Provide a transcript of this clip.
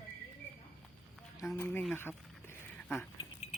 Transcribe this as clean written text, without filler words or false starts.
นั่งนิ่งๆนะครับ อ่ะ